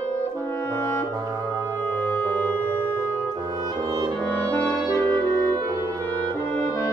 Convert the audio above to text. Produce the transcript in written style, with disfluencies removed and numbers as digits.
(no speech)